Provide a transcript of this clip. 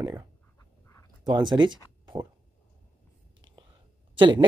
बनेगा। तो answer is 4। चलिए।